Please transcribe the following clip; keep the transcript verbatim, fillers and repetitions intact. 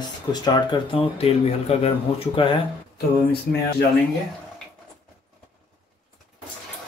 इसको स्टार्ट करता हूँ। तेल भी हल्का गर्म हो चुका है, तो हम इसमें डालेंगे।